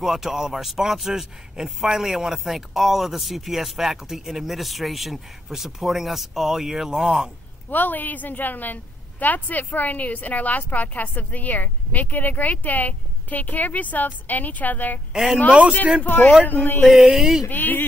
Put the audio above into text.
Go out to all of our sponsors. And finally, I want to thank all of the CPS faculty and administration for supporting us all year long. Well, ladies and gentlemen, that's it for our news and our last broadcast of the year. Make it a great day. Take care of yourselves and each other. And most importantly, be